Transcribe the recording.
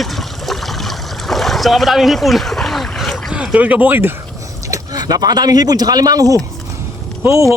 Tsaka madaming hipon. Yung kabukid. Napakadaming hipon tsaka limango. Oh.